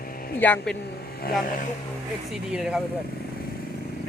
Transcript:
ยางเป็นยางบรรทุก XCD เลยนะครับเพื่อนๆ